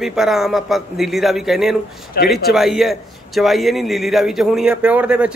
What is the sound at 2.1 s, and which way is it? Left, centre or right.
Speech, left.